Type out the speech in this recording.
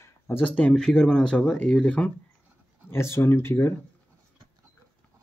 जस्तै हामी फिगर बनाउँछौँ। अब यो लेखौँ, S one figure.